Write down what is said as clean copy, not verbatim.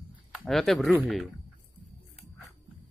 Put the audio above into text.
Ayo teh beruh iki.